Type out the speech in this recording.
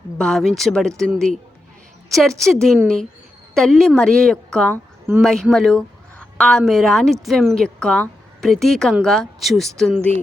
భావించబడుతుంది. చర్చి దీన్ని తల్లి మరియ యొక్క మహిమలో ఆమె రాణిత్వం యొక్క ప్రతీకంగా చూస్తుంది.